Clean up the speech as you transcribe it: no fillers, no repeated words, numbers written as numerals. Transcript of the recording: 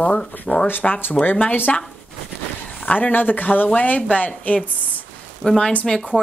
Rohrspatz Wollmeise. I don't know the colorway, but it's reminds me of